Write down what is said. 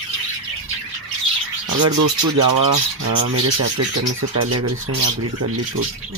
अगर दोस्तों जावा मेरे सेपरेट करने से पहले अगर इसने यहाँ ब्रीड कर ली तो।